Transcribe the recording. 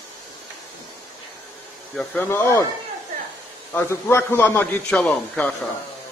יפה מאוד. אז רק כולם להגיד שלום, ככה.